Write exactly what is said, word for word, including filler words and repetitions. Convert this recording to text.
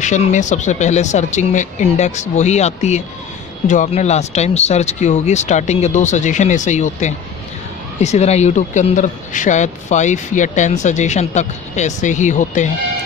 में सबसे पहले सर्चिंग में इंडेक्स वही आती है जो आपने last time search की होगी। स्टार्टिंग के दो सजेशन ऐसे ही होते हैं। इसी तरह यूट्यूब के अंदर शायद फाइव या टेन सजेशन तक ऐसे ही होते हैं।